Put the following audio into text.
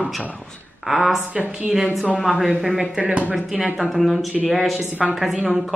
a sfiacchire, insomma, per mettere le copertine, tanto non ci riesce, si fa un casino in